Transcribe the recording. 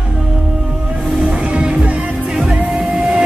Come back to me.